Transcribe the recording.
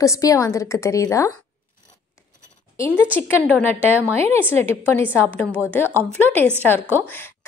கிறிஸ்பியாக வந்திருக்கு தெரியுதா? இந்த சிக்கன் டோனட்டை மயோனைஸில் டிப் பண்ணி சாப்பிடும்போது அவ்வளோ டேஸ்ட்டாக இருக்கும்.